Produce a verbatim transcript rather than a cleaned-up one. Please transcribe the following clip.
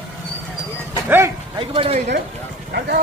ए, काय को बैठा है इधर?